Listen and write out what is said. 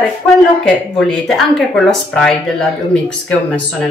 Quello che volete, anche quello a spray della Biomix che ho messo nel.